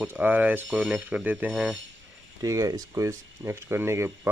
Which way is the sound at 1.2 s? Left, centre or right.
Right.